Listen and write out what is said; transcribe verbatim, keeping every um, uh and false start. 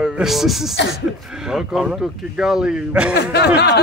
Welcome to Kigali, Rwanda.